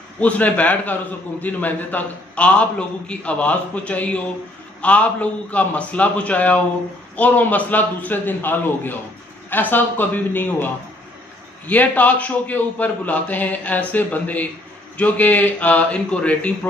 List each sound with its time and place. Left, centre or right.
0.2 s a man's voice: left